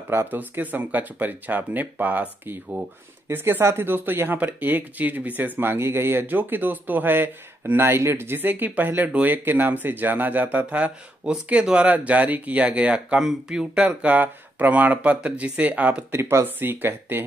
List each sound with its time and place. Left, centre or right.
0.1 s speech: right; by 13.8 s centre
13.8 s speech: right
16.1 s speech: right